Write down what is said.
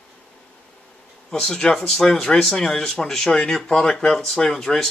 This is Jeff at Slavens Racing, and I just wanted to show you a new product we have at Slavens Racing.